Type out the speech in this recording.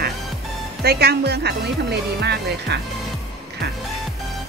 ใจกลางเมืองค่ะ ตรงนี้ทำเลดีมากเลยค่ะ ค่ะ